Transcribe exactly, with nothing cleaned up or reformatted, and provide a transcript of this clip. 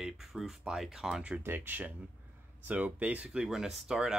A proof by contradiction. So basically we're going to start